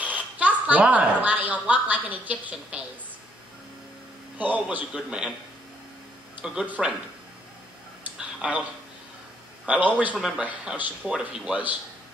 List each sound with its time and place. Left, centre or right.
0.0 s a woman's voice: centre
4.4 s a man's voice: centre
6.4 s a man's voice: centre
8.2 s a sound: centre
9.7 s a man's voice: centre
10.1 s a man's voice: centre